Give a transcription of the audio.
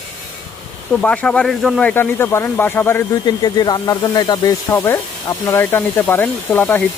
তো বাসাবাড়ির জন্য এটা নিতে পারেন, বাসাবাড়ির 2-3 কেজি রান্নার জন্য এটা বেস্ট হবে, আপনারা এটা নিতে পারেন। চুলাটা হিট।